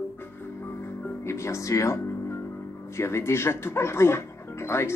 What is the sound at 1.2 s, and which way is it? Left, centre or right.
Speech, left.